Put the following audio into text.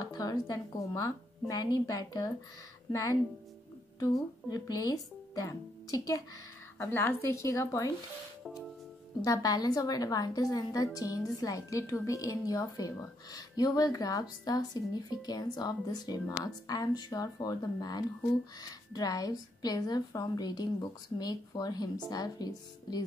Authors, then comma, many better men to replace them. ठीक है, अब last देखिएगा point. The balance of advantage and the change is likely to be in your favor. You will grasp the significance of these remarks, I am sure, for the man who derives pleasure from reading books make for himself.